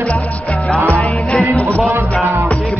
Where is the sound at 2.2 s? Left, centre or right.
Right.